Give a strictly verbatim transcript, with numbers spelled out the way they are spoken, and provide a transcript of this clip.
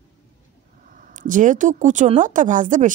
যেহেতু কুচোনো তা ভাজতে বেশি।